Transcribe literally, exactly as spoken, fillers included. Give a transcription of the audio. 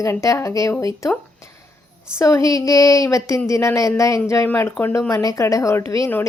ಗಂಟೆ ಹಾಗೇ ಹೋಯಿತು. ಸೊ ಹೀಗೆ ಇವತ್ತಿನ ದಿನನ ಎಲ್ಲ ಎಂಜಾಯ್ ಮಾಡಿಕೊಂಡು ಮನೆ ಕಡೆ ಹೊರಟ್ವಿ ನೋಡಿ.